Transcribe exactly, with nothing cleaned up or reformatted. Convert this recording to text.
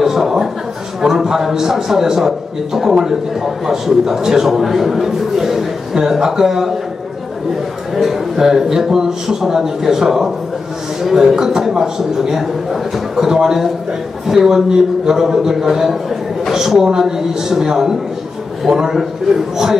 그래서 오늘 바람이 쌀쌀해서 이 뚜껑을 이렇게 덮고 왔습니다. 죄송합니다. 예, 아까 예, 예쁜 수선아님께서 예, 끝에 말씀 중에 그동안에 회원님 여러분들 간에 소원한 일이 있으면 오늘 화해